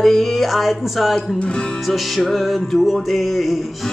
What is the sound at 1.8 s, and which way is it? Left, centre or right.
Music, centre.